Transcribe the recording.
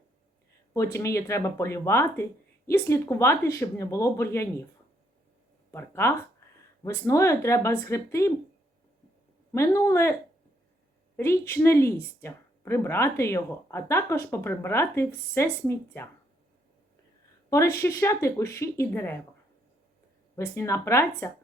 Потім її треба полівати і слідкувати, щоб не було бур'янів. В парках весною треба згребти минуле річне листя, прибрати його, а також поприбрати все сміття, порозчищати кущі і дерева. Весняна праця.